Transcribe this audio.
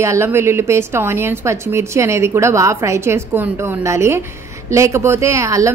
అల్లం వెల్లుల్లి paste, onions, పచ్చిమిర్చి అనేది కూడా బాగా ఫ్రై చేసుకుంటూ ఉండాలి. లేకపోతే అల్లం